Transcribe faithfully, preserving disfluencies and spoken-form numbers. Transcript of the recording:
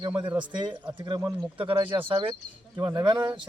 तालुक्यामध्ये रस्ते अतिक्रमण मुक्त करायचे असावेत किंवा नव्यानं.